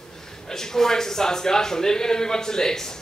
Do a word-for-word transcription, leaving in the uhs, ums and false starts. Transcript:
That's your core exercise, guys. From there, we're gonna move on to legs.